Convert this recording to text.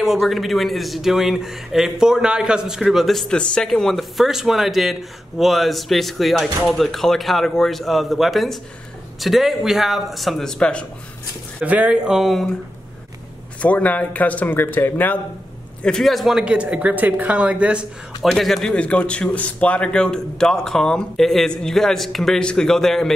What we're gonna be doing is doing a Fortnite custom scooter, but this is the second one. The first one I did was basically like all the color categories of the weapons. Today we have something special. The very own Fortnite custom grip tape. Now, if you guys want to get a grip tape kind of like this, all you guys gotta do is go to splattergoat.com. It is, you guys can basically go there and